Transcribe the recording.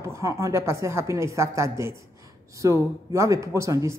100% happiness is after death. So you have a purpose on this.